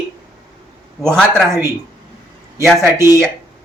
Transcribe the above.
वाहत राहावी यासाठी.